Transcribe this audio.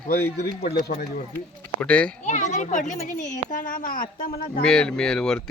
इथे रिंग पडले सोन्याची वरती. कुठे? कुठेतरी पडली म्हणजे येताना मग आता मला मिळेल मिळेल वरती.